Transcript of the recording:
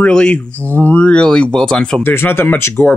Really, really well done film. There's not that much gore,